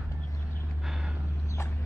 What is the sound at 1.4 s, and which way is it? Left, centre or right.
Vehicle, left.